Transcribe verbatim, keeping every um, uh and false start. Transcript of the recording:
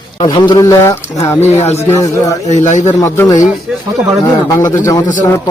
আলহামদুলিল্লাহ, আমি আজকের এই লাইভের মাধ্যমেই বাংলাদেশ জামাত ইসলামের।